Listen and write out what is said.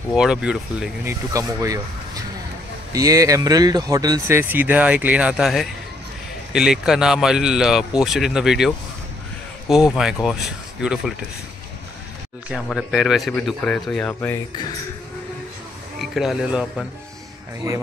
What a beautiful lake, you need to come over here. ये emerald hotel से सीधा एक लेन आता है। ये लेक का नाम I post it in the video. Oh my gosh, beautiful it is. के हमारे पैर वैसे भी दुख रहे हैं, तो यहाँ पे एक इकडे आलेलो आपण आणि हे.